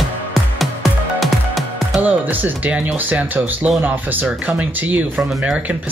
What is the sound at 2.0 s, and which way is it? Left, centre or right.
Music, right.